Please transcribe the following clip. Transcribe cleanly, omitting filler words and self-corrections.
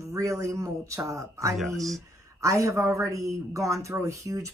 Really mulch up. I mean, I have already gone through a huge